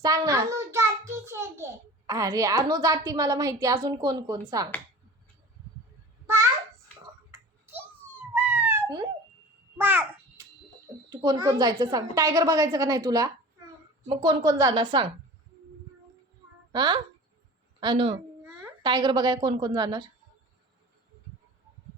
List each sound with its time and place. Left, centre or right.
0.0 s a child's voice: centre
6.2 s a sound: centre
7.3 s cat: centre
9.7 s a sound: centre
11.1 s a woman's voice: centre
16.7 s a child's voice: centre